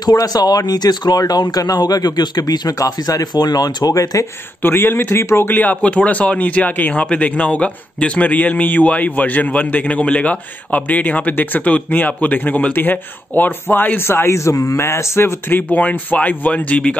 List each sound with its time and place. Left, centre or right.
0.0 s speech: left
4.6 s speech: left
5.6 s speech: left